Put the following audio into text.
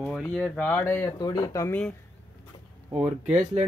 और ये राड है, ये तोड़ी तमी और गैस।